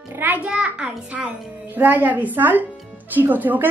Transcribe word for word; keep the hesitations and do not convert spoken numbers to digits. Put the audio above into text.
Raya abisal. Raya abisal. Chicos, tengo que